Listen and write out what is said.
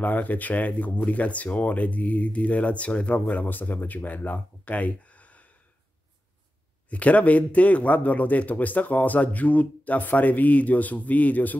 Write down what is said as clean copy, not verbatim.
che c'è di comunicazione, di relazione tra voi e la vostra fiamma gemella, ok? E chiaramente quando hanno detto questa cosa, giù a fare video su video su